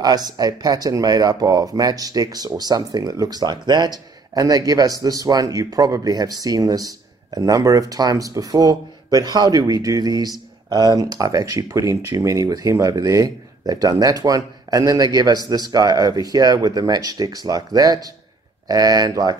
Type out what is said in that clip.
Us a pattern made up of matchsticks or something that looks like that, and they give us this one. You probably have seen this a number of times before, but how do we do these? I've actually put in too many with him over there. They've done that one, and then they give us this guy over here with the matchsticks like that and like